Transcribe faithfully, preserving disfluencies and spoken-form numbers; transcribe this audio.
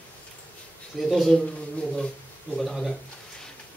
所以都是录个录个大概。